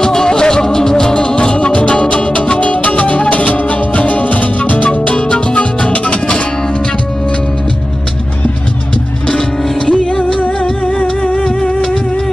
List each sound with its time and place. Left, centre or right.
0.0 s music: left
10.4 s music: left